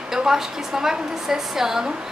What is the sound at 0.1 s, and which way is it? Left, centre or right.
A woman's voice, centre.